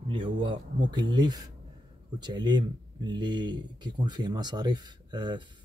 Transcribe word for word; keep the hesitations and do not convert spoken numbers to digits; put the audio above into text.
اللي هو مكلف، والتعليم اللي كيكون فيه مصاريف. آه.